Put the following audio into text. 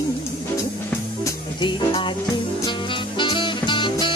D-I-T.